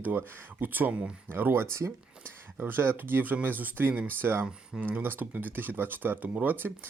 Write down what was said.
У цьому році. Вже тоді вже ми зустрінемося в наступному 2024 році.